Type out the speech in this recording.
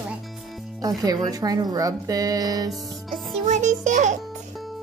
Okay, we're trying to rub this. Let's see, what is it?